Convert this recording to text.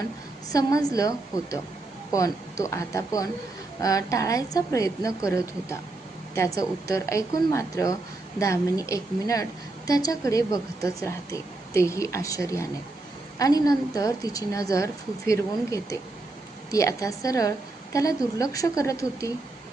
समजलं होतं, पण तो आता पण टाळायचा प्रयत्न करत होता. त्याचं उत्तर ऐकून मात्र दामिनी एक मिनिट त्याच्याकडे बघतच राहते, तेही आश्चर्याने, आणि नंतर तिची नजर फिरवून घेते. ती आता सरळ त्याला दुर्लक्ष करत होती.